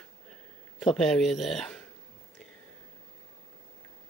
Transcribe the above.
Top area there.